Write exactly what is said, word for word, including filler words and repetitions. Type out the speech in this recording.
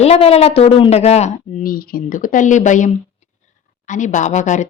ఎల్లవేళలా తోడు ఉండగా నీకెందుకు తల్లి భయం అని బాబాగారు.